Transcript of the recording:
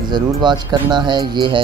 ज़रूर वॉच करना है। ये है।